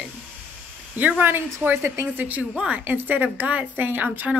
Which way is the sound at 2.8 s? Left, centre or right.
Right.